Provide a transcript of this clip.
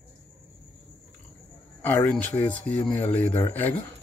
Orange face female laid her egg.